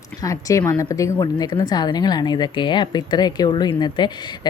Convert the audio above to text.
അച്ഛയും വന്നപ്പോഴത്തേക്കും കൊണ്ടുവന്നേക്കുന്ന സാധനങ്ങളാണ് ഇതൊക്കെ. അപ്പോൾ ഇത്രയൊക്കെ ഉള്ളൂ ഇന്നത്തെ.